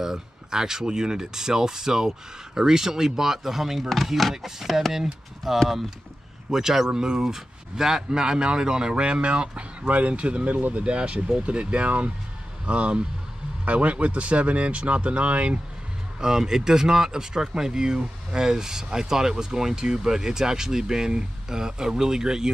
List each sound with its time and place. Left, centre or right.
0.0 s speech: centre; by 15.6 s right
16.2 s speech: centre